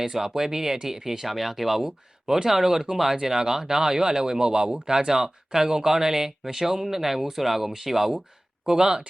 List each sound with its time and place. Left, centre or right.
0.0 s speech: centre